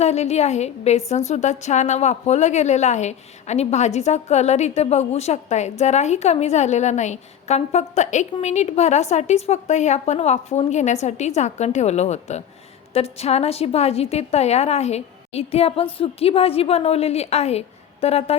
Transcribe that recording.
झालेली आहे. बेसनसुद्धा छान वाफवलं गेलेलं आहे आणि भाजीचा कलर इथे बघू शकताय, जराही कमी झालेला नाही, कारण फक्त 1 मिनिट भरासाठीच फक्त हे आपण वाफवून घेण्यासाठी झाकण ठेवलं होतं. तर छान अशी भाजी ते तयार आहे. इथे आपण सुकी भाजी बनवलेली आहे. तर आता.